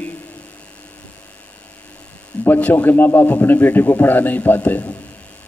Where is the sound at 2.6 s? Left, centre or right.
Left.